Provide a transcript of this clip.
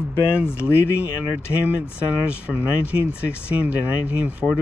Bend's leading entertainment centers from 1916 to 1941.